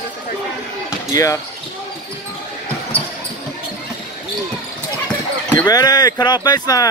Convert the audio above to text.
Yeah. You ready? Cut off baseline.